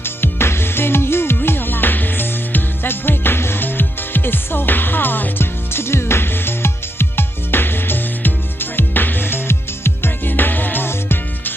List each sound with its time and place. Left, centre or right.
0.0 s music: left